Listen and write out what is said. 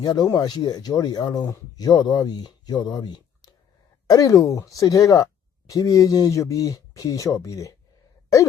မျက်လုံးမှာရှိတဲ့အကြောတွေအားလုံးလျော့သွားပြီလျော့သွားပြီ။အဲ့ဒီလိုစိတ်ထဲကဖြည်းဖြည်းချင်းရွတ်ပြီးဖြေလျှော့ပေးတယ်။ အဲ့